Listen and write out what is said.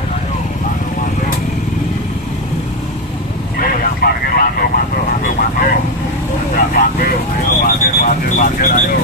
Ayo, langsung masuk. Yo, yang parkir langsung masuk, langsung masuk. Tidak parkir, ayo parkir, parkir, parkir, ayo.